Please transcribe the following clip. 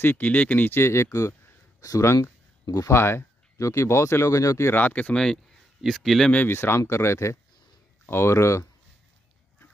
इसी किले के नीचे एक सुरंग गुफा है, जो कि बहुत से लोग हैं जो कि रात के समय इस किले में विश्राम कर रहे थे। और।